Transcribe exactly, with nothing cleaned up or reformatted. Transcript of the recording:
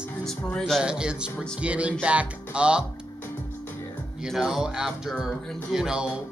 Inspirational. The insp- getting back up, Yeah. you know, after, you And doing. know,